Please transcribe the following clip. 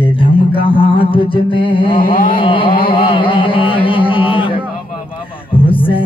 दम कहाँ तुझ में। हुसैन।